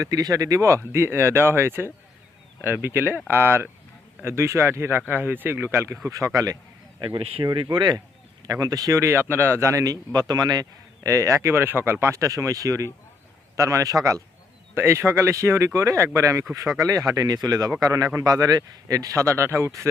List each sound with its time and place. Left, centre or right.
0.0 s speech: right
6.1 s speech: right
9.0 s speech: right
11.0 s speech: right
14.8 s speech: right
16.6 s speech: right